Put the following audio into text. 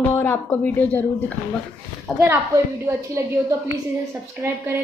और आपको वीडियो ज़रूर दिखाऊंगा। अगर आपको ये वीडियो अच्छी लगी हो तो प्लीज़ इसे सब्सक्राइब करें।